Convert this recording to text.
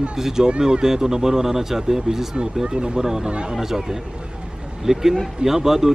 किसी जॉब में होते हैं तो नंबर 1 आना चाहते हैं, बिजनेस में होते हैं तो नंबर 1 आना चाहते हैं, लेकिन यहाँ बात हो